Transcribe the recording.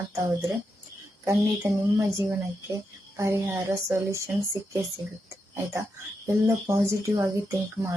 ಮಾಡ್ತಾ ಹೋದರೆ ಖಂಡಿತ ನಿಮ್ಮ ಜೀವನಕ್ಕೆ ಪರಿಹಾರ, ಸೊಲ್ಯೂಷನ್ ಸಿಕ್ಕೇ ಸಿಗುತ್ತೆ, ಆಯಿತಾ? ಎಲ್ಲ ಪಾಸಿಟಿವ್ ಆಗಿ ಥಿಂಕ್ ಮಾಡಿ.